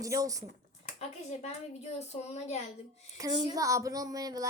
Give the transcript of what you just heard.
Olsun. Arkadaşlar, ben bir videonun sonuna geldim. Kanalımıza abone olmayı ve